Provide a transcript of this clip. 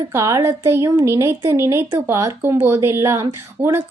காலத்தையும் நினைத்து நினைத்து பார்க்கும் போதெல்லாம் உனக்கு